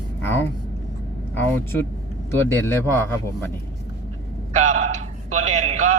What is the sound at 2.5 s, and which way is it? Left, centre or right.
Speech, centre.